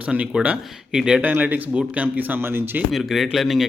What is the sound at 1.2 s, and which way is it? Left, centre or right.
A man's voice, right.